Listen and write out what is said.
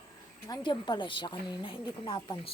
Nandiyan pala siya kanina, hindi ko napansin.